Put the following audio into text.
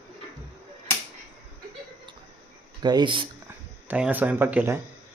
गाईस, ताईनं स्वयंपाक केला आहे.